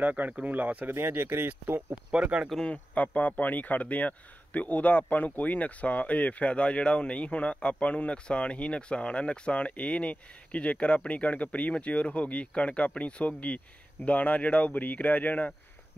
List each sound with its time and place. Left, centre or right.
0.0 s speech: right
2.1 s speech: centre
2.6 s speech: left